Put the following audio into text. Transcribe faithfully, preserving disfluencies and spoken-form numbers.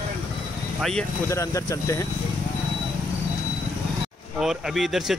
आइए उधर अंदर चलते हैं। और अभी इधर से।